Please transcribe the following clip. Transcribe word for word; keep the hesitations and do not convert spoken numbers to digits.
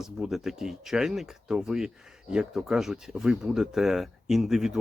Буде такий чайник, то ви, як то кажуть, ви будете індивідуально.